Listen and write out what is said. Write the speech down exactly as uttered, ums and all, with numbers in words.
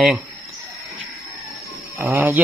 À,